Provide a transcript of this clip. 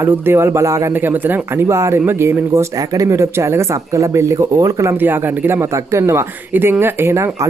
අලුත් දේවල් බලා ගන්න කැමති නම් අනිවාර්යයෙන්ම Gaming Ghost Academy YouTube channel එක sub කරලා bell එක ඕල් කරලාම තියාගන්න කියලා මතක් කරනවා. ඉතින් එහෙනම්.